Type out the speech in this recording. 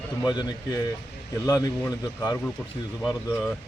ತುಂಬ ಜನಕ್ಕೆ ಎಲ್ಲ ನಿಗಮಗಳಿಂದ ಕಾರ್ಗಳು ಕೊಡಿಸಿದ್ವಿ ಸುಮಾರು.